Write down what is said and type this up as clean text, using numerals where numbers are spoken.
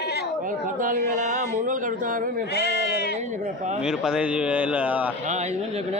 వాళ్ళు 14,300 కడుగుతున్నారు. మేము 15,000 చెప్పినప్ప. మీరు 15,000 500 చెప్పిన.